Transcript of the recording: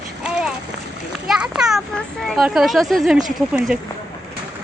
Evet. Ya tamam. Arkadaşlar söz vermiştik top oynayacak.